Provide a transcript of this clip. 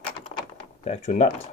The actual nut.